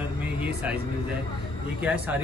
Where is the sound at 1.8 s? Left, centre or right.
Centre.